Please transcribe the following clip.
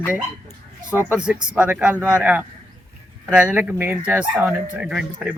Super 6 పథకాల ద్వారా ప్రజలకు మేలు చేస్తామని వచ్చినటువంటి.